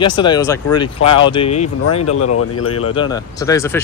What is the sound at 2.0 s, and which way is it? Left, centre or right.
Speech, left.